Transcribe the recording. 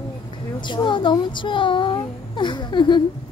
추워, 너무 추워.